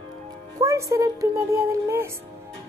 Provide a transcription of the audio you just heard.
¿Cuál será el primer día del mes?